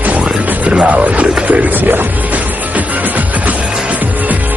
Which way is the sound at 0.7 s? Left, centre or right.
Right.